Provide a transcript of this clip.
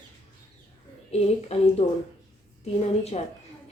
1 आणि 2, 3 आणि 4.